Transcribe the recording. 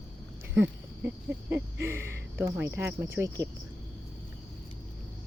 ตัวหอยทากมาช่วยเก็บ